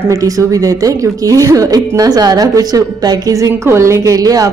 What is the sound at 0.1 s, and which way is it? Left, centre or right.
A woman's voice, right.